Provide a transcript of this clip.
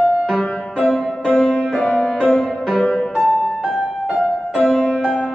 (no speech)